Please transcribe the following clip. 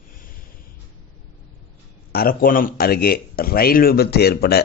அரக்கோணம் அருகே ரயில் விபத்து ஏற்பட.